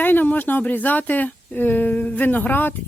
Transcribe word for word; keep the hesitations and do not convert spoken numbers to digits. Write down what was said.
Звичайно, можна обрізати виноград.